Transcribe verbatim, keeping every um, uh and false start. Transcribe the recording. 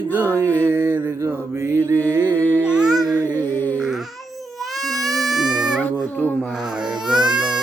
হৃদয়ের গভীরে। তোমায় বলো।